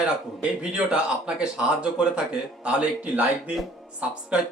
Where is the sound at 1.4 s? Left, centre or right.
Right.